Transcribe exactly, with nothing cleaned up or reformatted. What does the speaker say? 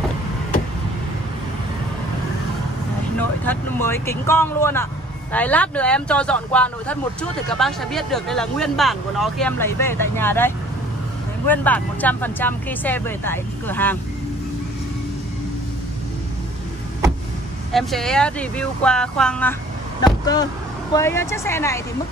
Đấy, nội thất mới kính con luôn ạ. Đấy, lát nữa em cho dọn qua nội thất một chút thì các bác sẽ biết được đây là nguyên bản của nó khi em lấy về tại nhà đây. Đấy, nguyên bản một trăm phần trăm khi xe về tại cửa hàng. Em sẽ review qua khoang động cơ. Với chiếc xe này thì mức